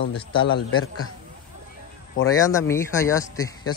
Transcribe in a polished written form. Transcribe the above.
Donde está la alberca. Por ahí anda mi hija, ya se